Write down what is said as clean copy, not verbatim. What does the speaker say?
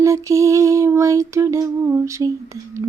లకే వైద్యుడవు శ్రీ.